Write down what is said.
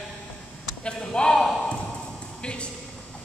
If the ball hits